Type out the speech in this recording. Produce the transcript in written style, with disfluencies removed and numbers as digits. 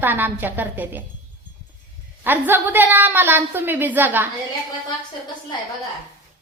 ताण आमच्या करते ते. अरे जगू दे ना आम्हाला आणि तुम्ही बी जगा. माझ्या लेकराचं अक्षर कसलं आहे बघा.